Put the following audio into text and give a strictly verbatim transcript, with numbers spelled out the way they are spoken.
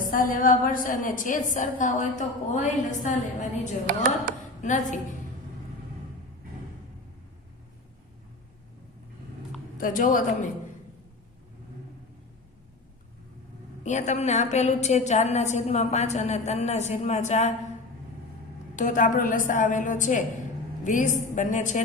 લસા લેવા પડશે અને છેદ સરખા હોય તો કોઈ લસા લેવાની જરૂર નથી. તો જુઓ તમે, અહીંયા તમને આપેલું છે ચારના છેદમાં પાંચ અને ત્રણના છેદમાં ચાર, તો આપણો લસા આવેલો છે વીસ. બંને છેદ.